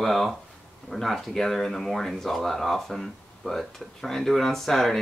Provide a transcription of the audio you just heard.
Well. We're not together in the mornings all that often, but try and do it on Saturday.